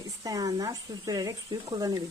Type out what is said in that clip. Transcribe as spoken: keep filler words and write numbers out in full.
İsteyenler süzdürerek suyu kullanabilir.